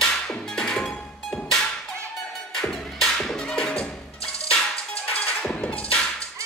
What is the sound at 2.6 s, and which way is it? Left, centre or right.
Music, centre.